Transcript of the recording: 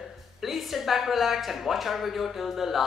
Please sit back, relax and watch our video till the last.